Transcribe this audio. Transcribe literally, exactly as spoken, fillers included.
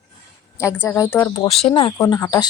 এক জায়গায় তো আর বসে না, এখন হাঁটা।